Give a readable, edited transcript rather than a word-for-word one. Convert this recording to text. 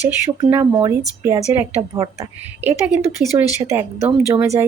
শুকনা মরিচ পেঁয়াজের একটা ভর্তা। এটা কিন্তু খিচুড়ির সাথে একদম জমে যায়।